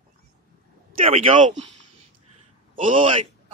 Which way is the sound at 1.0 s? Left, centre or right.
Right.